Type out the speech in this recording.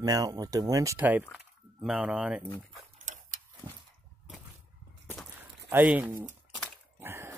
Mount with the winch type mount on it, and I didn't.